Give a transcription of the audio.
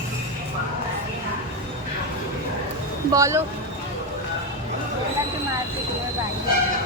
বলো।